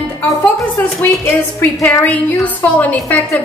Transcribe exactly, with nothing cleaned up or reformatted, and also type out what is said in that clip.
Our focus this week is preparing useful and effective